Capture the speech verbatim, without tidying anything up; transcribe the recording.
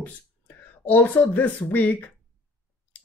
Also this week,